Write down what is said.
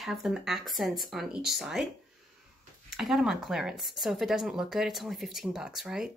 Have them accents on each side. I got them on clearance, so if it doesn't look good, it's only 15 bucks, right?